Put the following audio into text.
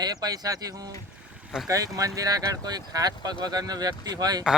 એ પૈસાથી હું કંઈક મંદિર આગળ કોઈ હાથ પગ વગરનો વ્યક્તિ હોય.